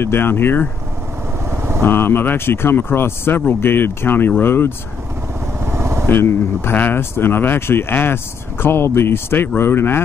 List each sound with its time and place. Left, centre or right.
0.0 s speech: left
1.5 s vehicle: right
1.8 s speech: left
5.7 s vehicle: right
6.0 s speech: left